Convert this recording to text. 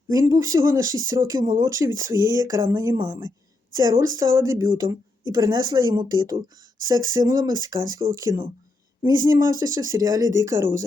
Він був всього на 6 років молодший від своєї екранної мами. Ця роль стала дебютом і принесла йому титул секс-символа мексиканського кіно. Він знімався ще в серіалі «Дика Роза».